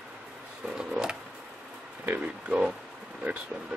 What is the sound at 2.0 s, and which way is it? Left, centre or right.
Speech, right.